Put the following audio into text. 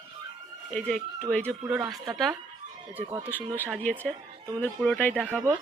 এই যে একটু, এই যে পুরো রাস্তাটা, এই যে কত সুন্দর সাজিয়েছে, তোমাদের পুরোটাই দেখাবো।